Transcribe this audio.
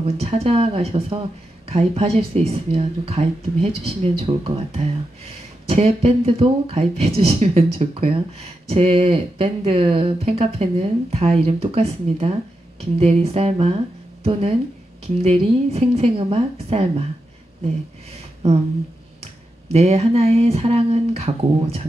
찾아가셔서 가입하실 수 있으면 좀 가입 좀 해주시면 좋을 것 같아요. 제 밴드도 가입해 주시면 좋고요. 제 밴드 팬카페는 다 이름 똑같습니다. 김대리 쌀마 또는 김대리 생생음악 쌀마. 네, 내 하나의 사랑은 가고.